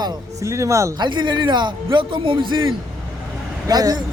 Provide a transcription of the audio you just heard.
সিলেটি মাল। খালি সিলেটি না, বৃহত্তম ময়মনসিংহ।